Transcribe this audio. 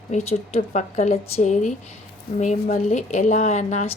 మీ చుట్టుపక్కల చేరి మిమ్మల్ని ఎలా నాశనం.